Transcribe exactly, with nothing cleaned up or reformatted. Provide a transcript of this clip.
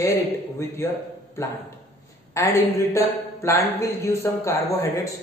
It with your plant, and in return plant will give some carbohydrates.